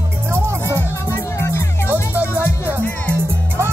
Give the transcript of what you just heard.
Ne ho fɛ. Onipa bi adeɛ.